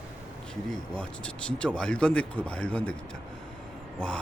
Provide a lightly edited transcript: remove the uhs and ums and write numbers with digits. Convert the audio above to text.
길이 와, 진짜 진짜 말도 안 되게 커요. 말도 안 되게 진짜. 와.